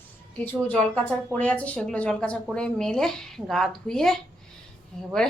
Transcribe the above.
কিছু জল কাচার পড়ে আছে, সেগুলো জল কাচা করে মেলে গা ধুয়ে এবারে।